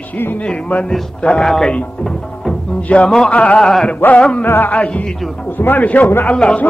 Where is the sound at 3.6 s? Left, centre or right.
Centre.